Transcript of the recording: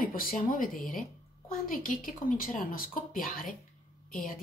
Noi possiamo vedere quando i chicchi cominceranno a scoppiare e a